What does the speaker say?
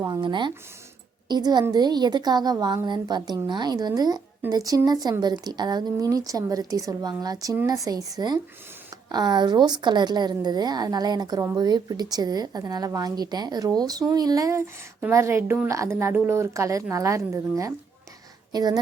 வாங்கினேன். இது வந்து எதுக்காக வாங்கினேன்னு பார்த்தீங்கன்னா, இது வந்து இந்த சின்ன செம்பருத்தி, அதாவது மினி செம்பருத்தி சொல்லுவாங்களா, சின்ன சைஸு, ரோஸ் கலரில் இருந்தது. அதனால் எனக்கு ரொம்பவே பிடிச்சது, அதனால் வாங்கிட்டேன். ரோஸும் இல்லை, ஒரு மாதிரி ரெட்டும் இல்லை, அது நடுவில் ஒரு கலர் நல்லா இருந்ததுங்க. இது வந்து.